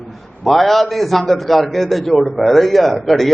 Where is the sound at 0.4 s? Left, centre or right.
Centre.